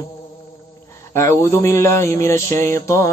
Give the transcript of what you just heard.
أعوذ بالله من الشيطان.